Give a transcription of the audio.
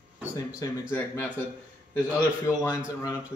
Same exact method. There's other fuel lines that run up to